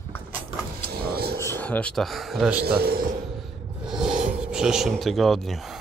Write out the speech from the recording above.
No cóż, reszta w przyszłym tygodniu.